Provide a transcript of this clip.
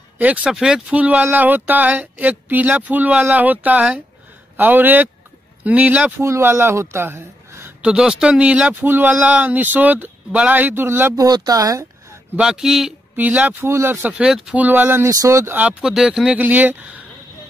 एक सफ़ेद फूल वाला होता है, एक पीला फूल वाला होता है और एक नीला फूल वाला होता है। तो दोस्तों, नीला फूल वाला निसोद बड़ा ही दुर्लभ होता है। बाकी पीला फूल और सफ़ेद फूल वाला निसोद आपको देखने के लिए।